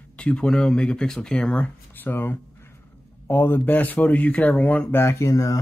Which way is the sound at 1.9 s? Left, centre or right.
Left.